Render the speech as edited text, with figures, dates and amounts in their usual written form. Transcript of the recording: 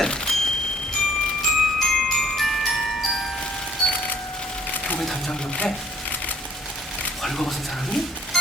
교배 담장 옆에 벌거벗은 사람이?